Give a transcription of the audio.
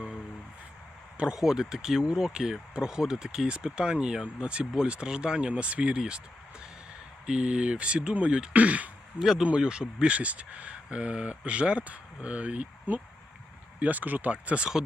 проходить такі уроки, проходить такі іспитання на ці болі, страждання, на свій ріст. І всі думають, я думаю, що більшість жертв, ну, я скажу так, це.